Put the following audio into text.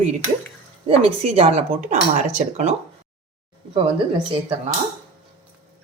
இருக்குது. இதை மிக்சி ஜாரில் போட்டு நாம் அரைச்செடுக்கணும். இப்போ வந்து இதில் சேர்த்துடலாம்.